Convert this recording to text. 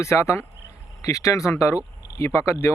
శాతం క్రిస్టియన్స్ ఉంటారు. ఈ పక్క దేవుని.